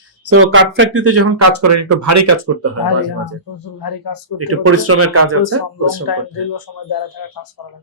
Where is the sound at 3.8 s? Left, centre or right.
Left.